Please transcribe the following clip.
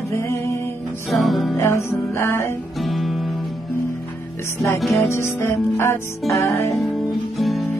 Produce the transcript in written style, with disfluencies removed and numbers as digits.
Having someone else in life. It's like I just stepped outside.